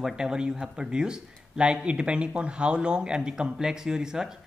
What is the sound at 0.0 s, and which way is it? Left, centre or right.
Speech, centre.